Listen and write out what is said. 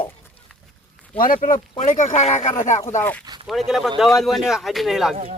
ઓને પેલો પડીકા ખા ખા કરે છે આખો દાડો. પણ કે પણ દવા જ મને હાજી નહીં લાગતી.